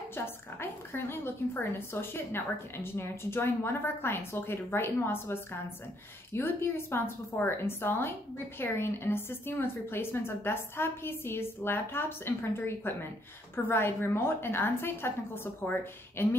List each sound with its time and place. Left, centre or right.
0.1 s a woman's voice: left